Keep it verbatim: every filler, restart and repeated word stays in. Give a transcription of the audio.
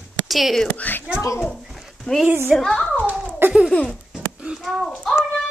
Two. No. No. No. Oh no.